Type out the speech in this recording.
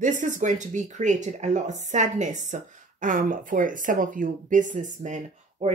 This is going to be created a lot of sadness for some of you businessmen or